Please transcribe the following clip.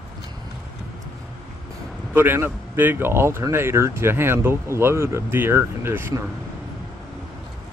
Put in a big alternator to handle the load of the air conditioner.